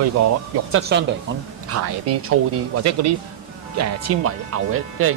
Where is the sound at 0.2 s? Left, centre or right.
Right.